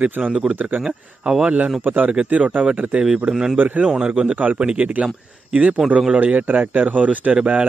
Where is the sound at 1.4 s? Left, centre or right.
Right.